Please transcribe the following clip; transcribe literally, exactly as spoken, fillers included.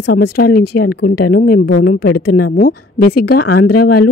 సంవత్సరాల నుంచి అనుకుంటాను మేము బోనం పెడుతున్నాము. బేసిక్గా ఆంధ్ర వాళ్ళు.